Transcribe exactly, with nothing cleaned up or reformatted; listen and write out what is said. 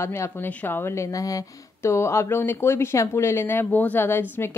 बाद में आप लोगों ने शावर लेना है। तो आप लोगों ने कोई भी शैम्पू ले लेना है, बहुत ज़्यादा जिसमें।